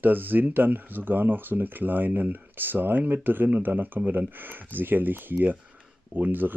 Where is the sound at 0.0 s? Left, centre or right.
Right.